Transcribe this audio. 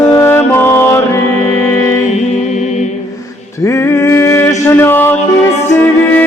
Марії, ти шлях і світ.